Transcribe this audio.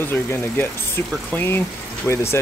Those are gonna get super clean. The way this